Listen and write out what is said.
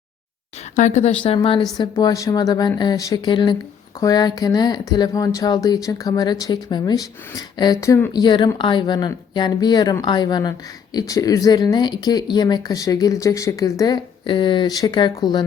Arkadaşlar, maalesef bu aşamada ben şekerini koyarken telefon çaldığı için kamera çekmemiş. Tüm yarım ayvanın, yani bir yarım ayvanın içi üzerine 2 yemek kaşığı gelecek şekilde şeker kullanıyorum.